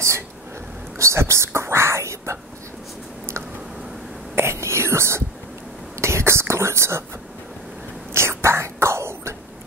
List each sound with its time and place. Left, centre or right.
0.9 s whispering: right
4.4 s whispering: right
8.1 s whispering: right